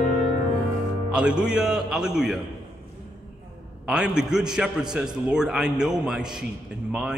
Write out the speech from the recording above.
Alleluia, alleluia. I am the good shepherd, says the Lord. I know my sheep, and my